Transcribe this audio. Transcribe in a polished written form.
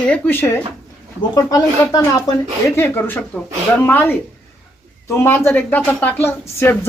एक विषय, बोकड पालन करताना आपण एक हे करू शकतो, जर माल आहे तो माल जर एकदाचा टाकला सेट.